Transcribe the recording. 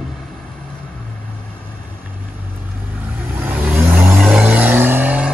(no speech)